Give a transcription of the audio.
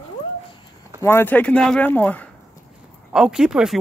Want to take her now, Grandma? I'll keep her if you